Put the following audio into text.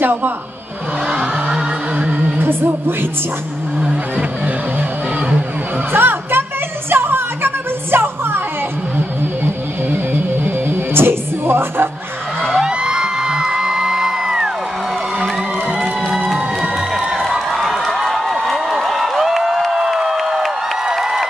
笑话，可是我不会讲。什么？干杯是笑话，干杯不是笑话哎！气死我了！